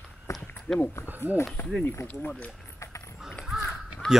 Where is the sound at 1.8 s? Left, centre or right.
Left.